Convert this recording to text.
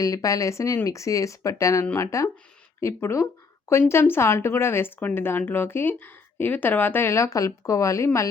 ఎల్లిపాయలు వేసి నేను మిక్సీ వేసి పట్టాను అనమాట. ఇప్పుడు కొంచెం సాల్ట్ కూడా వేసుకోండి దాంట్లోకి. ఇవి తర్వాత ఇలా కలుపుకోవాలి. మళ్ళీ.